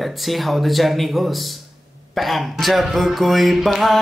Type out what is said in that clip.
Let's see how the journey goes. Bam! जब कोई।